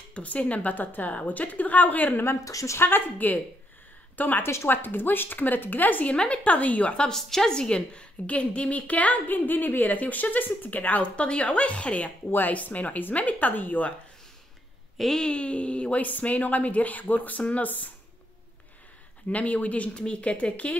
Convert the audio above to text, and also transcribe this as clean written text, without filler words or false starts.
طبسي هنا بطاطا وجات قد غاو غير ما متكش شحال غتقاد تو ما عطيش توات تقد واش تكمره تقدا زين ما مي التضيع طاب ستة زين كيه ندي ميكان كيه ندي نبيرة وش زيس تقعد عاود التضيع ويحري واي سمينو عز ما مي التضيع اي واي سمينو غامي يدير حقور كس النص نامي ودي جنت ميكاتاكي.